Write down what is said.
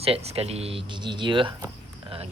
Set sekali gigi gear lah.